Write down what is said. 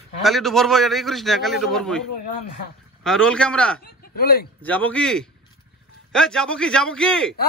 কালি একটু ভরবো, এটা ই করিস না, কালি একটু ভরবই। হ্যাঁ, roll camera rolling. যাবো কি? এ যাবো কি, যাবো কি?